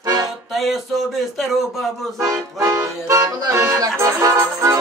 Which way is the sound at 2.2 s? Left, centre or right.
Right.